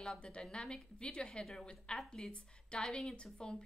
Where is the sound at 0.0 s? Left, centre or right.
Centre.